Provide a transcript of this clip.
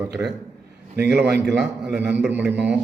பார்க்குறேன். நீங்களும் வாங்கிக்கலாம், இல்லை நண்பர் மூலியமாகவும்.